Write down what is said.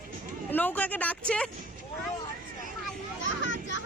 নৌকাকে ডাকছে।